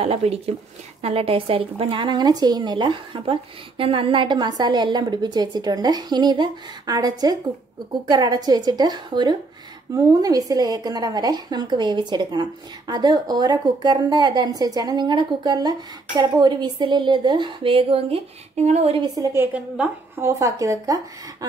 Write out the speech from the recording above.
പിടിക്കും, നല്ല ടേസ്റ്റായിരിക്കും. അപ്പോൾ ഞാനങ്ങനെ ചെയ്യുന്നില്ല. അപ്പോൾ ഞാൻ നന്നായിട്ട് മസാല എല്ലാം പിടിപ്പിച്ച് വെച്ചിട്ടുണ്ട്. ഇനി ഇത് അടച്ച് കുക്കർ അടച്ച് വെച്ചിട്ട് ഒരു 3 വിസിൽ കേൾക്കുന്നിടം വരെ നമുക്ക് വേവിച്ചെടുക്കണം. അത് ഓരോ കുക്കറിന്റെ അതനുസരിച്ചാണ്. നിങ്ങളുടെ കുക്കറിൽ ചിലപ്പോൾ ഒരു വിസിലിൽ ഇത് വേകുമെങ്കിൽ നിങ്ങൾ ഒരു വിസിൽ കേൾക്കുമ്പം ഓഫാക്കി വെക്കുക.